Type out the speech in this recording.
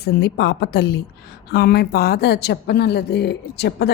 పాప తల్లి. ఆమె బాధ చెప్పదగినది.